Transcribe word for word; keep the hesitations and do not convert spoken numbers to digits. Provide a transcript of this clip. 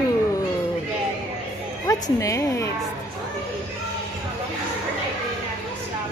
What's next?